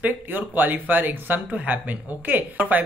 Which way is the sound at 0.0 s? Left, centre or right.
Right.